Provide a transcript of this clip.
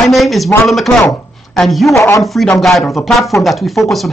My name is Marlon McLeod, and you are on Freedom Guider, the platform that we focus on.